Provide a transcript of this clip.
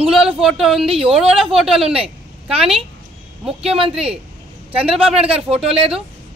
దొంగల ఫోటో ఉంది, ఎవడోడో ఫోటోలు ఉన్నాయి. కానీ ముఖ్యమంత్రి చంద్రబాబు నాయుడు గారి ఫోటో లేదు.